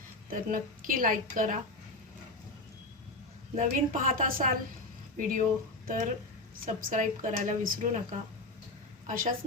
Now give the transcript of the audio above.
तर नक्की लाईक करा. नवीन पाहत असाल व्हिडिओ तर सबस्क्राईब करायला विसरू नका. अशाच.